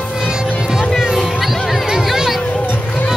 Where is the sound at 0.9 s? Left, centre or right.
Centre.